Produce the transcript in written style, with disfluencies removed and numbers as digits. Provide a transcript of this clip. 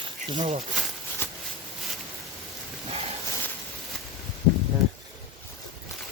Şuna bak. Evet.